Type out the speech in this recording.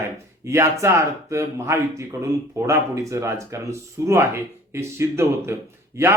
याचा अर्थ महायुतीकडून फोडाफोडीचं राजकारण सुरू आहे हे सिद्ध होतं. या.